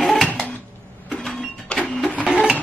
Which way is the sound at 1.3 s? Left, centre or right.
Centre.